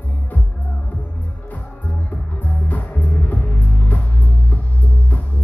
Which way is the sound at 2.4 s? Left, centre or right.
Left.